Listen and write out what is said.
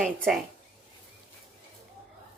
न्यायचा आहे.